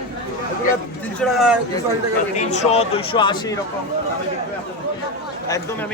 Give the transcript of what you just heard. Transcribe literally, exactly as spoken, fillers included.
এগুলো তিনশো টাকা, দুশো আশি টাকা। তিনশো, দুইশো আশি এরকম দামে বিক্রি হয়। আপনাদেরকে একদম আমি।